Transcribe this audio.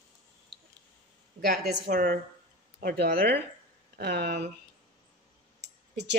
Got this for our daughter.